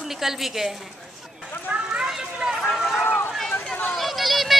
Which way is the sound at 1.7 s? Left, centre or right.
Right.